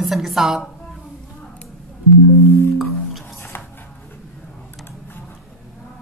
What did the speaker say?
के साथ।